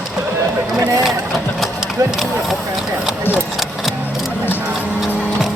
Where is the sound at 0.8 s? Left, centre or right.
Right.